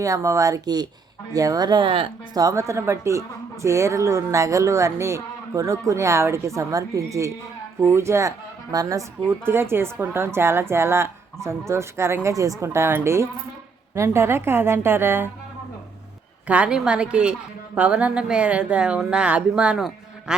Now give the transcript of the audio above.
అమ్మవారికి ఎవరి స్తోమతను బట్టి చీరలు, నగలు అన్నీ కొనుక్కుని ఆవిడకి సమర్పించి పూజ మనస్ఫూర్తిగా చేసుకుంటాం. చాలా చాలా సంతోషకరంగా చేసుకుంటామండి. అంటారా కాదంటారా? కానీ మనకి పవనన్న మీద ఉన్న అభిమానం.